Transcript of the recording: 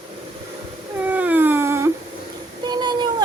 Tingnan nyo.